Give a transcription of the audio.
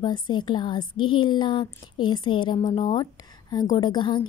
පස්සේ ක්ලාස් ගිහිල්ලා ඒ සේරම නෝට් ගොඩ ගහන්.